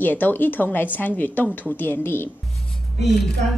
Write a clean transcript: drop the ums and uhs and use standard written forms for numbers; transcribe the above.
也都一同来参与动土典礼。第三。